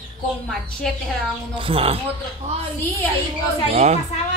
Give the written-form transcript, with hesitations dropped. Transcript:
Con machetes se daban unos con otros. Sí, ahí, o sea, ahí pasaba.